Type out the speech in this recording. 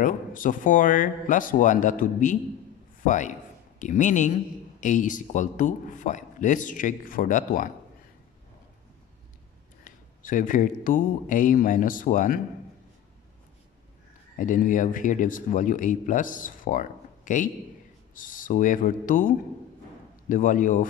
So 4 plus 1, that would be 5. Okay, meaning a is equal to 5. Let's check for that one. So we have here 2a minus 1, and then we have here the absolute value a plus 4. Okay, so we have here 2, the value of